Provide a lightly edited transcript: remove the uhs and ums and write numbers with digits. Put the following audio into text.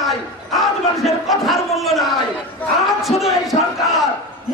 আজ মানুষের কথার মূল্য নাই। আজ শুধু এই সরকার।